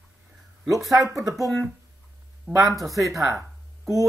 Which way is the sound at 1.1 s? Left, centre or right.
Right.